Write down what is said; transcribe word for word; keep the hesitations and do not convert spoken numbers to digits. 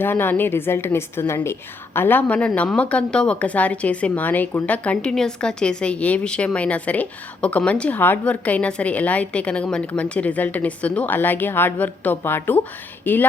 విధానాన్ని రిజల్ట్నిస్తుందండి. అలా మన నమ్మకంతో ఒకసారి చేసి మానేయకుండా కంటిన్యూస్గా చేసే ఏ విషయమైనా సరే, ఒక మంచి హార్డ్ వర్క్ అయినా సరే ఎలా అయితే కనుక మనకి మంచి రిజల్ట్ని ఇస్తుందో, అలాగే హార్డ్ వర్క్తో పాటు ఇలా.